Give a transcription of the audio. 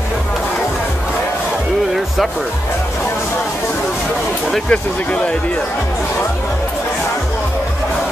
Ooh, there's supper. I think this is a good idea.